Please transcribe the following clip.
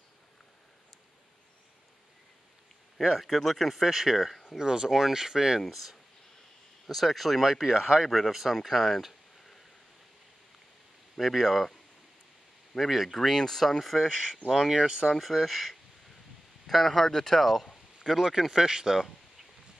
Yeah, good looking fish here. Look at those orange fins. This actually might be a hybrid of some kind. Maybe a green sunfish, long ear sunfish. Kind of hard to tell. Good looking fish though.